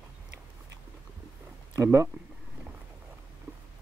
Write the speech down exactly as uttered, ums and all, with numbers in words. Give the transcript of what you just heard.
Eh ben.